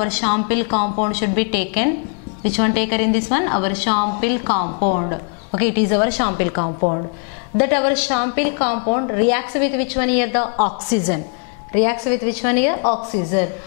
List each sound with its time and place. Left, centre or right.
0.0 s a woman's voice: centre